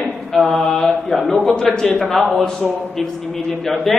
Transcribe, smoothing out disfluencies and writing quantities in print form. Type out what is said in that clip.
Lokottara Cetana also gives immediately.